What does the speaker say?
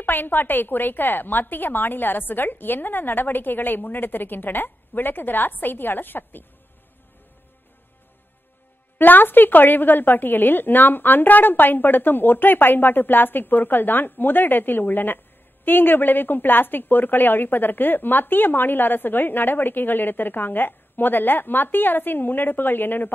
பயன்பாட்டை குறைக்க மத்திய மாநில அரசுகள் என்னென்ன நடவடிக்கைகளை முன்னெடுத்திருக்கின்றன? விளக்குகிறார் செய்தியாளர் சக்தி. பிளாஸ்டிக் கழிவுகள் பட்டியலில் நாம் அன்றாடம் பயன்படுத்தும் ஒற்றை பயன்பாட்டு பிளாஸ்டிக் பொருட்கள் தான் முதலிடத்தில் உள்ளன. தீங்கு விளைவிக்கும் பிளாஸ்டிக் பொருட்களை அழிப்பதற்கு மத்திய மாநில அரசுகள் நடவடிக்கைகள் எடுத்திருக்காங்க. முதல்ல மத்திய அரசின் முன்னெடுப்புகள் என்னன்னு.